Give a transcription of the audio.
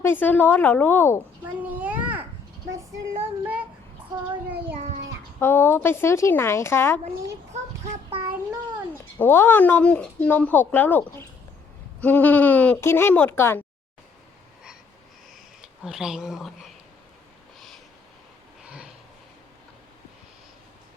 ไปซื้อรถเหรอลูก วันนี้ ไปซื้อรถแม่โคใหญ่ๆอ่ะ โอ้ไปซื้อที่ไหนครับ วันนี้พ่อพาไปโน่น โอ้นมหกแล้วลูก กินให้หมดก่อน แรงหมด